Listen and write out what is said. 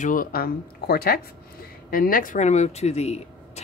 Cortex. And next we're going to move to the